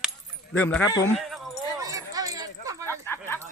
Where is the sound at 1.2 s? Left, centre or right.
Centre.